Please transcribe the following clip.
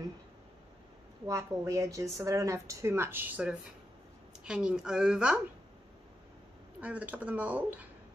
Wipe all the edges so that I don't have too much sort of hanging over the top of the mold.